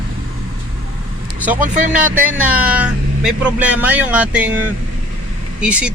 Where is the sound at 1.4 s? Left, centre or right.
Centre.